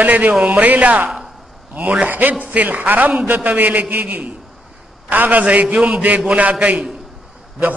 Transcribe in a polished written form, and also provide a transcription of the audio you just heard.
دی عمرې له، ملحد فی الحرم د ته ویل کېږي، هغه ځای کې هم دی ګناه کوي. د.